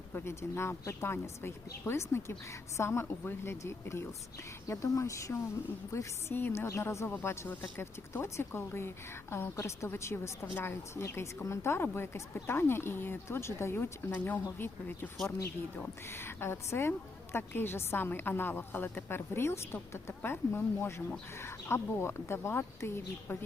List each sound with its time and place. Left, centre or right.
0.1 s a woman's voice: left